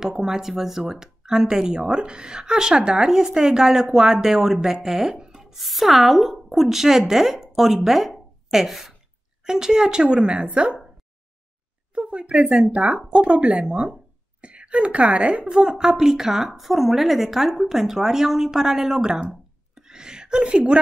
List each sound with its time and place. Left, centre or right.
0.0 s a woman's voice: centre; by 10.8 s right
11.9 s a sound: right
12.8 s a woman's voice: centre
13.1 s a woman's voice: right
15.5 s speech: centre
19.7 s a sound: centre
20.5 s a woman's voice: right